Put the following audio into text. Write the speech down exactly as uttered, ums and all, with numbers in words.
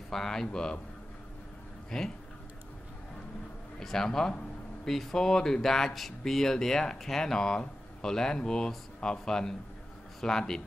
Verb. Okay. Example, before the Dutch built their canal, Holland was often flooded.